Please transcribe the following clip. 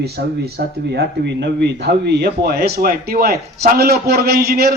सहावी, सातवी, आठवी, नववी, दहावी, FY, SY, TY, चांगलं पोरग इंजिनियर.